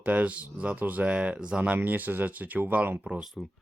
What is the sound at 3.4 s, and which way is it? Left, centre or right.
Speech, centre.